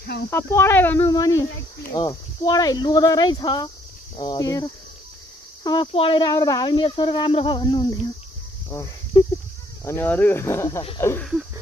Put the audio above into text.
अब पढाइ भनौँ भने पढाइ लोदरै छ। अब पढाइ राम्रो भयो भने मेरो छोरो राम्रो छ भन्नुहुन्थ्यो। अनि अरू?